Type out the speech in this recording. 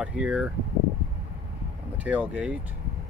Here on the tailgate.